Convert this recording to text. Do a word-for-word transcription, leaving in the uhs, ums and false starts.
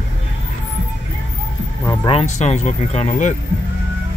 Well, Brownstone's looking kinda lit.